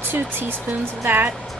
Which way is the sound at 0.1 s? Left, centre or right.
Right.